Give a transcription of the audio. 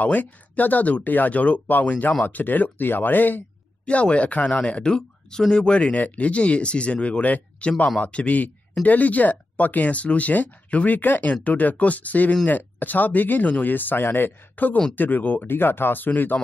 ဝင်ပြသသူ100ကျော်တို့ပါဝင်ကြမှာဖြစ်တယ်လို့သိရပါတယ်။ပြပွဲအခမ်းအနားနဲ့အတူဆွေးနွေးပွဲတွေနဲ့လေ့ကျင့်ရေးအစီအစဉ်တွေကိုလည်းကျင်းပမှာဖြစ်ပြီး Intelligent Parking Solution, Lubricant in Total Cost Saving နဲ့အခြားဘေးကင်းလုံခြုံရေးဆိုင်ရာနဲ့ထုတ်ကုန်သစ်တွေကိုအဓိကထားဆွေးနွေးသွား